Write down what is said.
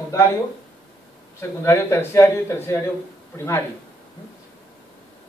Secundario, secundario, terciario y terciario primario.